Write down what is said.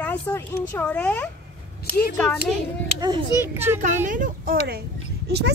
Այսօր ինչ օր է։ Չիկ անելու օր է։ Ինչպես